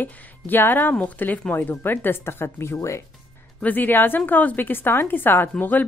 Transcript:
11 मुख्तलिफ मुआहिदों पर दस्तखत भी हुए। वज़ीर आज़म का उज़्बेकिस्तान के साथ मुगल।